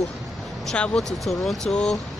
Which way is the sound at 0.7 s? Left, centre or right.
Centre.